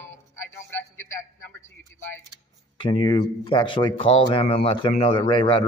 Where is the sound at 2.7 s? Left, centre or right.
Centre.